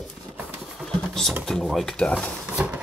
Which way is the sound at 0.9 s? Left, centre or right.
Centre.